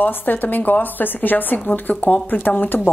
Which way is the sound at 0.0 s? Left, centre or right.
Left.